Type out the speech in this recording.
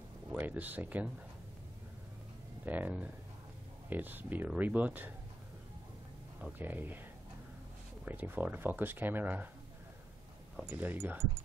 Wait a second, then it's be reboot. Okay, waiting for the focus camera. Okay, there you go.